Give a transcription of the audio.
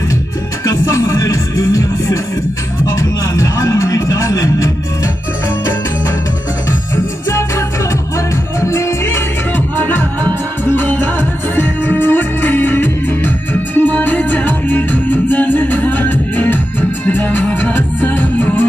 कसम है इस दुनिया से अपना नाम मिटा लेंगे। जब तोहर डोली तोहरा दुआरा से उठी, मर जाई गुंजन हरे राम।